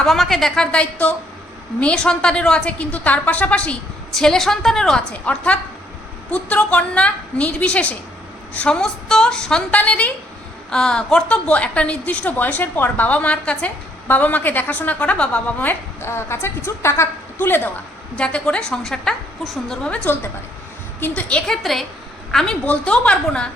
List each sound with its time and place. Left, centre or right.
0.0 s a woman's voice: centre
4.1 s a woman's voice: centre
5.1 s a woman's voice: centre
16.0 s a woman's voice: left
18.2 s a woman's voice: centre
21.0 s a woman's voice: left
21.5 s a woman's voice: centre
22.6 s a woman's voice: centre